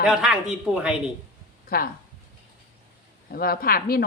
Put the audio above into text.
แนวทางที่ปู่ให้นี่ ค่ะ ว่าพลาดมี